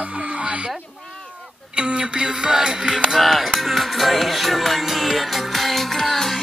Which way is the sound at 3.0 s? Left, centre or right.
Centre.